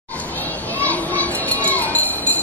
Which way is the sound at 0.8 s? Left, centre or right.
Left.